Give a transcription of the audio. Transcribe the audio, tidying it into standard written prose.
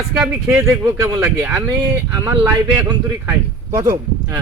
আজকে আমি খেয়ে দেখবো কেমন লাগে। আমি আমার লাইফে এখন তুই খাইনি। প্রথম। হ্যাঁ।